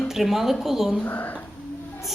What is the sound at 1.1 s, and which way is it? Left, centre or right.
Speech, left.